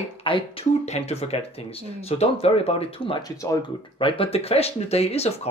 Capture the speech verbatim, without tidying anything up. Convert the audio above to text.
I too tend to forget things. Mm. So don't worry about it too much. It's all good, right? But the question today is, of course,